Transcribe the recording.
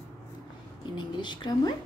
In English grammar,